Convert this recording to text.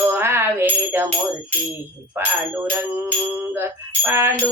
हा वेदमूर्ती पांडुरंग. पांडु.